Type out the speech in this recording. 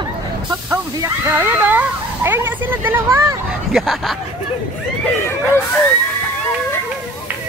Baka umiyak na. Ayun oh. Ayan nga sila dalawa.